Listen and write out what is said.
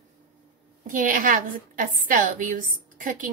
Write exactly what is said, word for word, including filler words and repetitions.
He didn't have a stove. He was cooking.